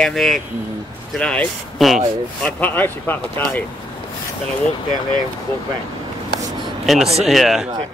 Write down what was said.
Down there today, I actually parked my car here. Then I walked down there and walked back. In the yeah.